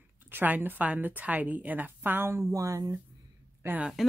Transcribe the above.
Trying to find the tidy, and I found one in